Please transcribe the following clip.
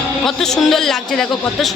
কত সুন্দর লাগছে দেখো, কত।